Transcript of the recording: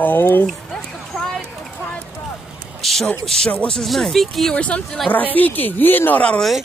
Oh. That's the pride rock. Show, what's his name? Shafiki or something like that. Rafiki. He know that.